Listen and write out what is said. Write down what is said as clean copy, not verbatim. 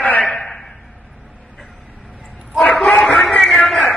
है और 2 घंटे के अंदर।